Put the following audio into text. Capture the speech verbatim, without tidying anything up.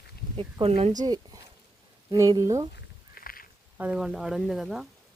ఇక్కడ నుంచి నీళ్ళు అదిగోండి ఆడుంది కదా.